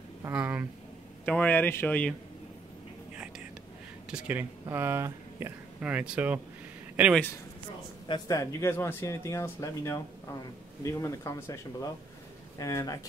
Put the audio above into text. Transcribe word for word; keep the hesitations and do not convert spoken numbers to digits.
Um, don't worry, I didn't show you. Yeah, I did. Just kidding. Uh, yeah. All right. So, anyways, that's that. You guys wanna see anything else? Let me know. Um, leave them in the comment section below. And I